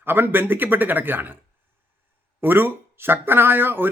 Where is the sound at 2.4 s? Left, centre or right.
Right.